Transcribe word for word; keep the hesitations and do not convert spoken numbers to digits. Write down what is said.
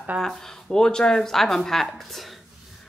That wardrobes, I've unpacked.